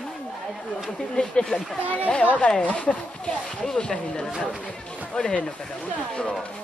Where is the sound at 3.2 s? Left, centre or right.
Centre.